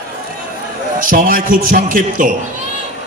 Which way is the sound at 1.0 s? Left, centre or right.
Right.